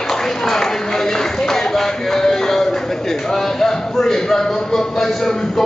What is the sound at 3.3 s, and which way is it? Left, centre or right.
A man's voice, centre.